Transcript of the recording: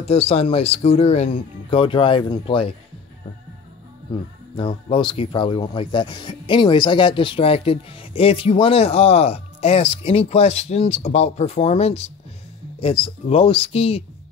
This on my scooter and go drive and play. No, Lowski probably won't like that. Anyways, I got distracted. If you want to ask any questions about performance, it's Lowski.